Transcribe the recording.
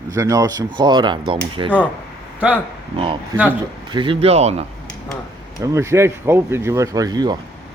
Zaniosłem chora w domu siedzi. O, tak? No, przeziębiona. A. Ja myślę, w chałupie gdzie weszła ziła.